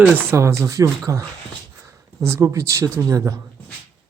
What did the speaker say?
To jest cała Zofiówka. Zgubić się tu nie da.